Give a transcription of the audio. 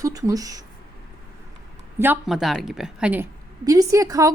Tutmuş, yapma der gibi. Hani birisiye kavga